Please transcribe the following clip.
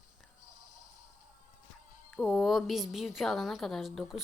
Oo, biz bir yükü alana kadar 9.